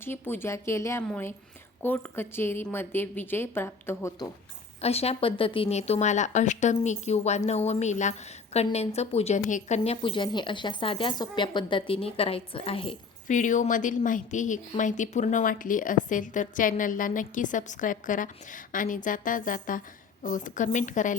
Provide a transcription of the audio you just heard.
पूजा केल्यामुळे कोर्ट कचेरीमध्ये विजय प्राप्त होतो. अशा पद्धतीने तुम्हाला अष्टमी किंवा नवमीला कन्यांचं पूजन हे कन्यापूजन हे अशा साध्या सोप्या पद्धतीने करायचं आहे. व्हिडिओमधील माहिती ही माहितीपूर्ण वाटली असेल तर चॅनलला नक्की सबस्क्राईब करा आणि जाता जाता कमेंट करायला.